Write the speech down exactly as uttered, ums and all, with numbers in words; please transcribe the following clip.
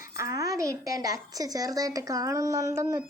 ആദ്യം ഇട്ട് എന്റെ അച്ഛൻ ചെറുതായിട്ട് കാണുന്നുണ്ടെന്ന്.